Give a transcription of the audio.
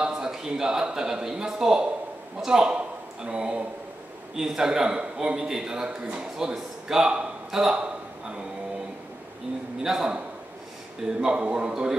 作品があったかと言いますと、もちろんインスタグラムを見ていただくのもそうですが、ただ皆さんの、まあ、ここの通り。